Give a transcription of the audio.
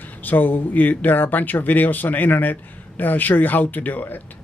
So there are a bunch of videos on the internet that show you how to do it.